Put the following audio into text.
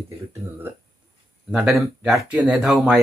വിട്ടുനിന്നത്. നടനും രാഷ്ട്രീയ നേതാവുമായ.